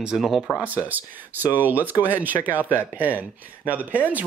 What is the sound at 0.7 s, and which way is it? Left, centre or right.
Speech, right.